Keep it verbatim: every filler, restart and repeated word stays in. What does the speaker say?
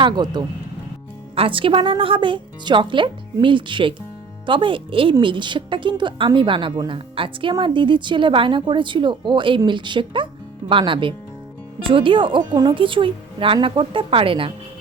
স্বাগত। আজকে বানানো হবে চকলেট মিল্কশেক। তবে এই মিল্কশেকটা কিন্তু আমি বানাবো না। আজকে আমার দিদির ছেলে বায়না করেছিল ও এই মিল্কশেকটা বানাবে, যদিও ও কোনো কিছুই রান্না করতে পারে না।